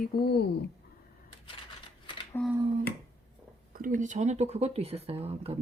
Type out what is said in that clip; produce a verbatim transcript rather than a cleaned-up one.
그리고 어, 그리고 이제 저는 또 그것도 있었어요. 그러니까.